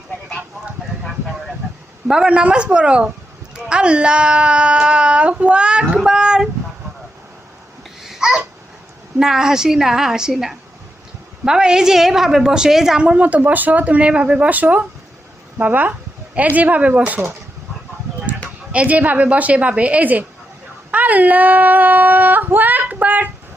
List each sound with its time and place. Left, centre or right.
2.0 s a woman's voice: centre
5.9 s a sound: centre
8.0 s babbling: centre
9.1 s a woman's voice: centre
18.7 s speech: centre